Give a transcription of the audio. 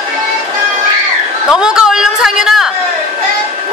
넘어가 얼른 상윤아.